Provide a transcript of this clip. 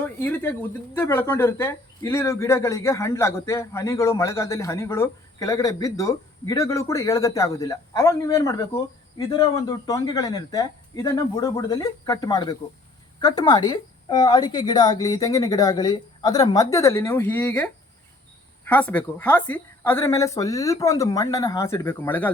ಈ ರೀತಿಯಾಗಿ ಉದ್ದ ಬೆಳ್ಕೊಂಡಿರುತ್ತೆ. ಇಲ್ಲಿರೋ ಗಿಡಗಳಿಗೆ ಹಂಡ್ಲಾಗುತ್ತೆ. ಹನಿಗಳು ಮಳೆಗಾಲದಲ್ಲಿ ಹನಿಗಳು ಕೆಳಗಡೆ ಬಿದ್ದು ಗಿಡಗಳು ಕೂಡ ಏಳ್ಗತೆ ಆಗೋದಿಲ್ಲ. ಅವಾಗ ನೀವೇನು ಮಾಡಬೇಕು, ಇದರ ಒಂದು ಟೊಂಗೆಗಳೇನಿರುತ್ತೆ ಇದನ್ನು ಬುಡ ಬುಡದಲ್ಲಿ ಕಟ್ ಮಾಡಬೇಕು. ಕಟ್ ಮಾಡಿ ಅಡಿಕೆ ಗಿಡ ಆಗಲಿ ತೆಂಗಿನ ಗಿಡ ಆಗಲಿ ಅದರ ಮಧ್ಯದಲ್ಲಿ ನೀವು ಹೀಗೆ ಹಾಸಬೇಕು. ಹಾಸಿ ಅದರ ಮೇಲೆ ಸ್ವಲ್ಪ ಒಂದು ಮಣ್ಣನ್ನು ಹಾಸಿಡಬೇಕು ಮಳೆಗಾಲ.